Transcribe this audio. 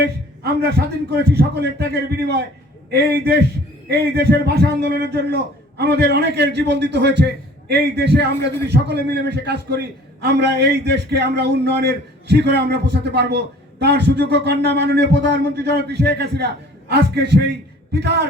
আমরা স্বাধীন করেছি সকলের ত্যাগের বিনিময়। এই দেশের ভাষা আন্দোলনের জন্য আমাদের অনেকের জীবন দিতে হয়েছে। এই দেশে আমরা যদি সকলে মিলেমিশে কাজ করি, আমরা এই দেশকে আমরা উন্নয়নের শিখরে আমরা পৌঁছাতে পারবো। তার সুযোগ্য কন্যা মাননীয় প্রধানমন্ত্রী জননেত্রী শেখ হাসিনা আজকে সেই পিতার।